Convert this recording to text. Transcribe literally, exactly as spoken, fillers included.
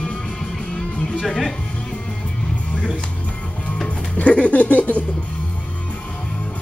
You checking it? Look at this.